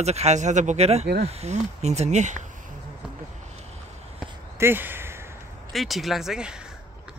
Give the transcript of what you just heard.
अझ खाजा साजा बोकेर हिँड्छन् कि, त्यही ठिक लाग्छ क्या।